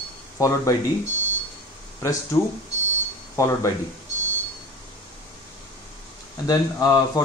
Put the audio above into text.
followed by D, press 2 followed by D. And then for